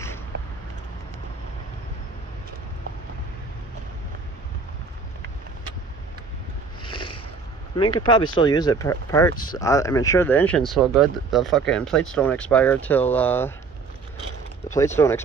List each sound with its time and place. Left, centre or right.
6.8 s a sound: centre
8.0 s speech: centre
14.7 s speech: centre